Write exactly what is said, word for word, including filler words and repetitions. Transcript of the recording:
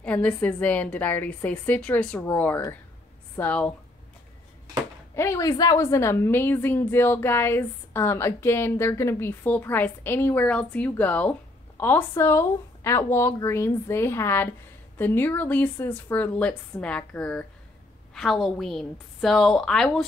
And this is in, did I already say Citrus Roar? So anyways, that was an amazing deal, guys. Um, again, they're gonna be full price anywhere else you go. Also, at Walgreens, they had the new releases for Lip Smacker Halloween. So I will